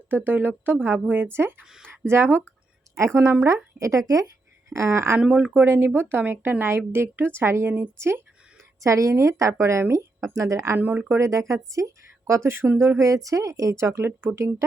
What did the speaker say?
তৈলাক্ত ভাব হয়েছে। যা হোক, এখন আমরা এটাকে আনমোল্ড করে নিব। তো আমি একটা নাইফ দিয়ে একটু ছাড়িয়ে নিচ্ছি। ছাড়িয়ে নিয়ে তারপরে আমি আপনাদের আনমোল্ড করে দেখাচ্ছি কত সুন্দর হয়েছে এই চকলেট পুডিংটা।